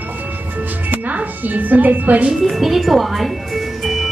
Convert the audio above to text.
Nașii, sunteți părinții spirituali?